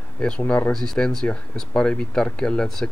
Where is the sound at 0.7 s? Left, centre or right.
Centre.